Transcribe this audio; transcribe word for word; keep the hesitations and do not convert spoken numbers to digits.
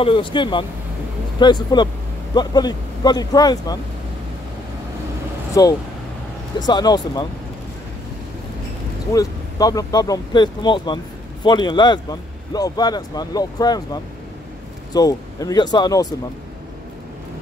Of your skin, man. This place is full of bloody, bloody crimes, man. So, get something else in, man. All this Babylon, Babylon place promotes, man. Folly and lies, man. A lot of violence, man. A lot of crimes, man. So, let me get something else in, man.